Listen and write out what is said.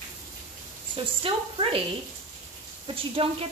So still pretty, but you don't get